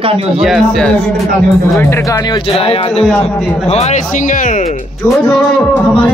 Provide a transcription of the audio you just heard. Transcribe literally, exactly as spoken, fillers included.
Yes yes winter carnival चला है यहाँ देखो हमारे सिंगर जो जो हमारे।